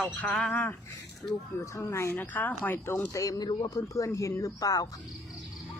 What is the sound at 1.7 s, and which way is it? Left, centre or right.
Speech, left.